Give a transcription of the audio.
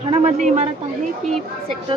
ठाण्यामधली इमारत आहे की सेक्टर?